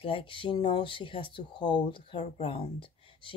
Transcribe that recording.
Like she knows she has to hold her ground. She